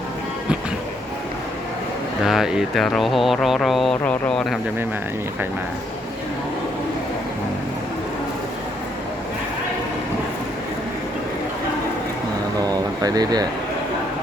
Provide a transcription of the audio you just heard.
ได้แต่รอรอรอรอรอนะครับจะไม่มาไม่มีใครมา รอกันไปเรื่อยๆ